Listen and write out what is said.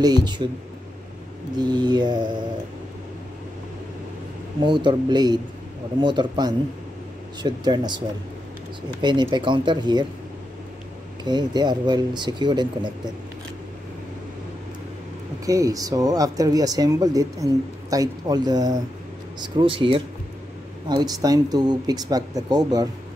Blade should, the motor blade or the motor pan should turn as well. So if I counter here, okay, they are well secured and connected. Okay, so after we assembled it and tied all the screws here, now it's time to fix back the cover.